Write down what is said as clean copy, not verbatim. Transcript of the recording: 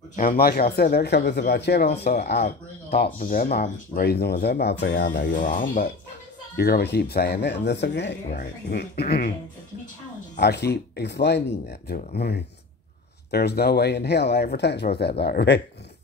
And like I said, they're coming to my channel, so I talk to them. I reason with them. I say, I know you're wrong, but you're going to keep saying it, and that's okay, right? I keep explaining that to them. There's no way in hell I ever touched my stepdaughter, right?